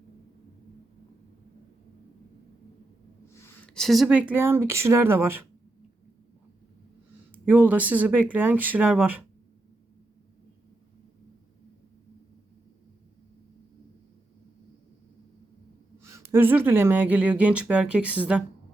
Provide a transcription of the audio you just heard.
Sizi bekleyen bir kişiler de var. Yolda sizi bekleyen kişiler var. Özür dilemeye geliyor genç bir erkek sizden.